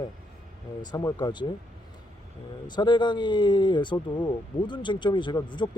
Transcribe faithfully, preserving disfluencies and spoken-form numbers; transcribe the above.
삼월까지. 사례 강의에서도 모든 쟁점이 제가 누적.